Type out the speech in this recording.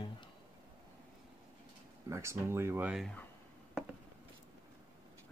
Maximum leeway.